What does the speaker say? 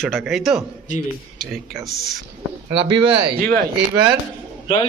টাকা, এই তো? জি ভাই। ঠিক আছে রাব্বি ভাই। জি ভাই। এইবার রয়্যাল।